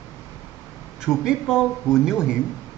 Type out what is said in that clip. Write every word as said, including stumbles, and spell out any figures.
Through people who knew him.